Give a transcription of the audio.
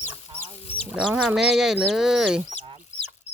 ร้องหาแม่ใหญ่เลย